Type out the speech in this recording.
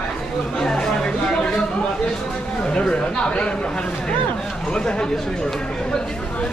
I've never had them here. The ones I had yesterday were okay.